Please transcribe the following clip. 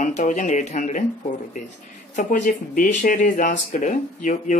1804 rupees. Suppose if B share is asked, you